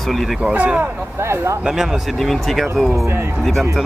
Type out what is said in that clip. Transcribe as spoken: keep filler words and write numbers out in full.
Solite cose. Damiano si è dimenticato dei pantaloni.